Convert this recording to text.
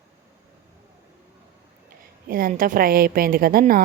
ఇదంతా ఫ్రై అయిపోయింది కదా.